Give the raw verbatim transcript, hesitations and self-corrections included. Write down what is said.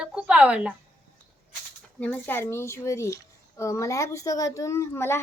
खूप आवडला. नमस्कार, मी ईश्वरी. मला ह्या पुस्तकातून मला.